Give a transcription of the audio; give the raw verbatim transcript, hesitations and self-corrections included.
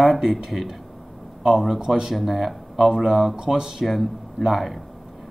Validity of the questionnaire of the questionnaire.